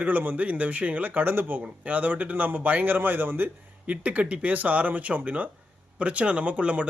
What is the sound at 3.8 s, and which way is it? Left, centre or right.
Speech, right.